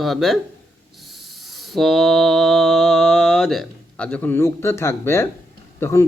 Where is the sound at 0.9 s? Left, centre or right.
Centre.